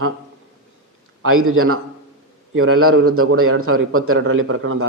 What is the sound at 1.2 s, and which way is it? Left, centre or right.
A man's voice, right.